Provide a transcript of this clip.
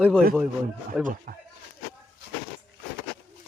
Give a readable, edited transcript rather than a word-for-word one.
অইবো, অইবো, অইবো, অইবো।